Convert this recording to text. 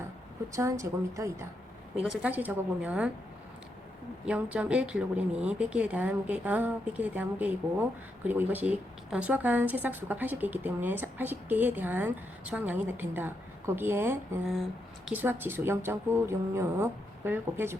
9000제곱미터이다. 이것을 다시 적어보면 0.1kg이 100개에 대한 무게이고 그리고 이것이 수확한 새싹수가 80개 있기 때문에 80개에 대한 수확량이 된다. 거기에 기수합 지수 0.966을 곱해주고.